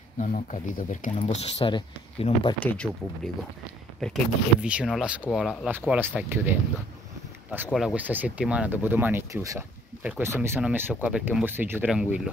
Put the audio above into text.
Non ho capito perché non posso stare in un parcheggio pubblico, perché è vicino alla scuola, la scuola sta chiudendo. La scuola questa settimana, dopodomani, è chiusa. Per questo mi sono messo qua, perché è un posteggio tranquillo.